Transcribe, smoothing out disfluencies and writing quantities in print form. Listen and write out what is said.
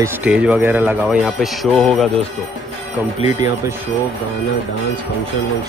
Stage वगैरह लगा हुआ है, यहाँ पे शो होगा दोस्तों कंप्लीट। यहाँ पे शो, गाना, डांस, फंक्शन।